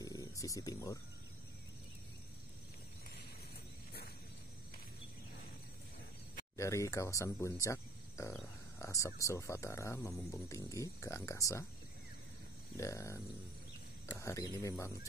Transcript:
Sisi timur. Dari kawasan puncak, asap solfatara membumbung tinggi ke angkasa, dan hari ini memang